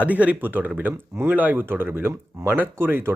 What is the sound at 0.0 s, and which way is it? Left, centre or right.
Speech, right.